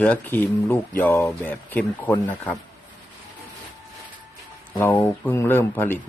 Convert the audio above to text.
ชื้อครีมลูกยอแบบเข้มข้นนะครับ เราเพิ่งเริ่มผลิต